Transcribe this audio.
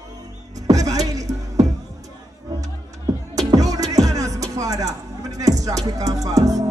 Ever really? You do the honors, my father. Give me the next track quick and fast.